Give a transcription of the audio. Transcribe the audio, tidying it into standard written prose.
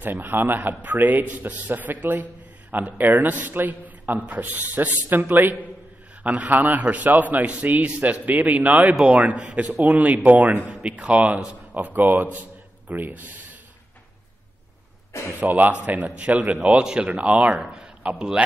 Time Hannah had prayed specifically and earnestly and persistently, and Hannah herself now sees this baby now born is only born because of God's grace. We saw last time that children, all children, are a blessing.